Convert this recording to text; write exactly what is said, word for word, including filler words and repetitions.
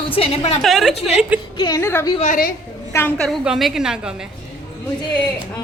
છે એને પણ આપણે પૂછીએ કે એને રવિવારે કામ કરવું ગમે કે ના ગમે. મુझे.